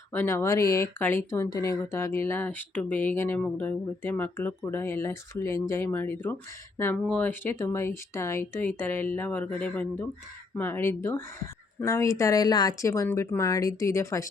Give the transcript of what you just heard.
1 hour ಹೇಗೆ ಕಳೀತು ಅಂತಲೇ ಗೊತ್ತಾಗಲಿಲ್ಲ, ಅಷ್ಟು ಬೇಗನೆ ಮುಗ್ದೋಗ್ಬಿಡುತ್ತೆ. ಮಕ್ಕಳು ಕೂಡ ಎಲ್ಲ ಫುಲ್ ಎಂಜಾಯ್ ಮಾಡಿದರು. ನಮಗೂ ಅಷ್ಟೇ ತುಂಬ ಇಷ್ಟ ಆಯಿತು ಈ ಥರ ಎಲ್ಲ ಹೊರಗಡೆ ಬಂದು ಮಾಡಿದ್ದು. ನಾವು ಈ ಥರ ಎಲ್ಲ ಆಚೆ ಬಂದುಬಿಟ್ಟು ಮಾಡಿದ್ದು ಇದೇ ಫಸ್ಟ್.